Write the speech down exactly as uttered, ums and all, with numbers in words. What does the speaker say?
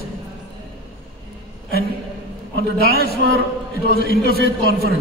And on the dais were, it was an interfaith conference.